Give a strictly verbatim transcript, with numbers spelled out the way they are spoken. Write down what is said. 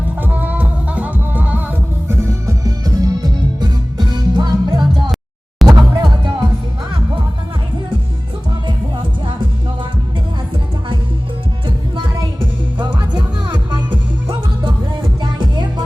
ความเร็วจอความเร็วจอสิมาพอตั้งหลายเทื่อสุภาพพวกเชื่อระวังเนื้อเสียใจ จนว่าได้เพราะว่าเที่ยวงานไปเพราะว่าตกเลิกใจ